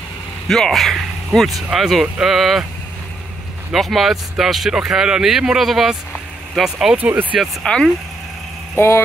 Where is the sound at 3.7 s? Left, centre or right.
Centre.